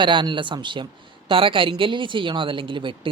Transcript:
വരാനുള്ള സംശയം, തറ കരിങ്കല്ലിൽ ചെയ്യണോ അതല്ലെങ്കിൽ വെട്ട്.